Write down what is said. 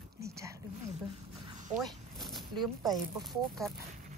นี่จ้ะ ลืมให้เบิ่ง โอ้ย ลืมไปบ่โฟกัส